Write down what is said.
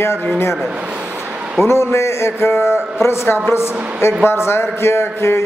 Union है, उन्होंने एक प्रेस कॉन्फ्रेंस एक बार जाहिर किया कि।